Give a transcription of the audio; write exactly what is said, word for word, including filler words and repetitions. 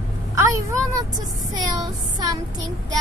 I wanted to sell something.